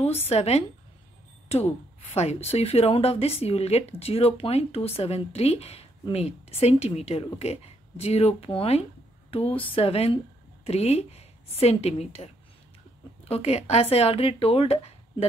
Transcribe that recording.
2725. So if you round off this, you will get 0.273 centimeter. Okay, 0.273 centimeter. Okay, as I already told, the